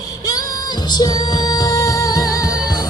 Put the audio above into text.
人生。